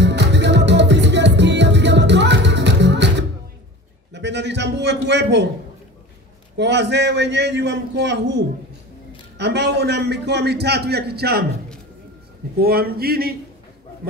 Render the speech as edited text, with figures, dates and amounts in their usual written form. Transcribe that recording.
Piga makofi, sijasikia, piga makofi. Napenda nitambue kuwepo kwa wazee wenyeji wa mkoa huu ambao una mikoa mitatu ya kichama: mkoa wa Mjini.